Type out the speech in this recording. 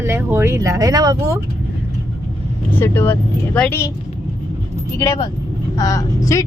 होळीला है ना बाबू? सुटू बघते गडी, इकडे बघ. हा स्वीट.